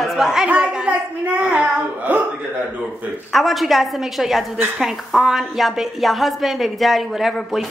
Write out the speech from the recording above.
Well, anyway, guys. Like me now? I have to get that door fixed. I want you guys to make sure you all do this prank on you all husband, baby daddy, whatever, boyfriend.